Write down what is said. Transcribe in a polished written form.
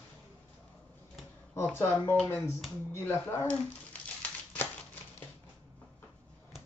All-time moments, Guy Lafleur.